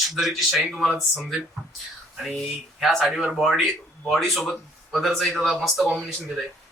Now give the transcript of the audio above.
जरीची shine तुम्हाला समजेल. आणि ह्या साडीवर बॉडी सोबत पदरचंही त्याला मस्त कॉम्बिनेशन दिलंय.